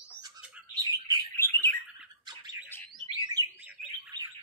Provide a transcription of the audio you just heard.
(no speech)